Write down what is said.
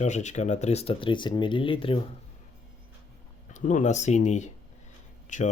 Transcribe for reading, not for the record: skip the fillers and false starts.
Чашечка на 330 мл. Ну, на синій.